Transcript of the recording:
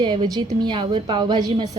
ऐवजी तुम्ही यावर पावभाजी मसाला.